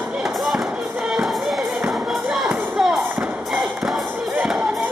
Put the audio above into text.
Es cómplice de los del narcotráfico, es cómplice de los.